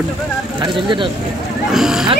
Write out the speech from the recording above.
গাড়ি চলছে।